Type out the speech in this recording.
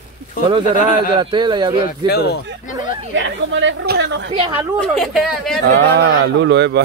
Solo cerrar el de la tela y abrir el zipper. No me lo tires. Mira cómo le rugen los pies a Lulo. Ah, Lulo, va.